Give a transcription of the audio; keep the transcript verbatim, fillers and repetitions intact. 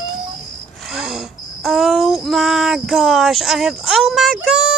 Oh my gosh, I have, oh my gosh.